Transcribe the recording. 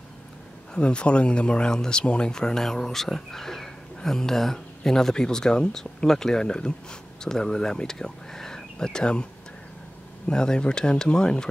I've been following them around this morning for an hour or so, and in other people's gardens. Luckily I know them, so they'll allow me to come. But now they've returned to mine for